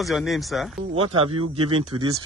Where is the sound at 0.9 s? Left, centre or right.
Centre.